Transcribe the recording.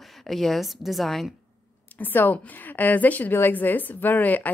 yes, design. So they should be like this, very